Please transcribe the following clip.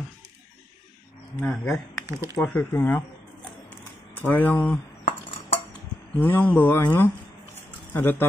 Nah guys, untuk posisinya kalau yang ini yang bawaannya ada.